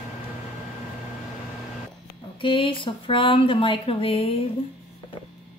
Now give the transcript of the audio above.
Okay, so from the microwave.